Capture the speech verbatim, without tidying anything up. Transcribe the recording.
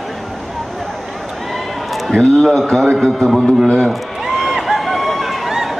ಎಲ್ಲ ಕಾರ್ಯಕರ್ತ ಬಂಧುಗಳೇ.